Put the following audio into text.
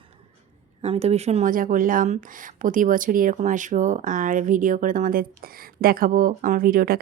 আমি তো ভীষণ মজা করলাম। প্রতি বছরই এরকম আসবো আর ভিডিও করে তোমাদের দেখাবো। আমার ভিডিওটা।